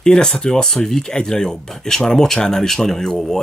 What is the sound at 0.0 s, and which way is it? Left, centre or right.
Speech, centre.